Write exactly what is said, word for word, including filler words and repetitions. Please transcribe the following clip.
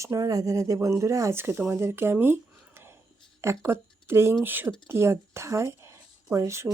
রাধে রাধে বন্ধুরা, আজকে তোমাদেরকে আমি একত্রিংশতি অধ্যায় পড়ে।